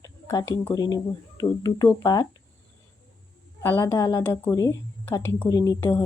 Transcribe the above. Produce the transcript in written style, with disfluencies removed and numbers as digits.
Cutting করে নেব। তো দুটো পার্ট আলাদা আলাদা করে কাটিং করে নিতে হবে।